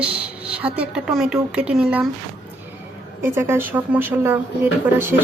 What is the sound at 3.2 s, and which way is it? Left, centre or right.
Speech, centre.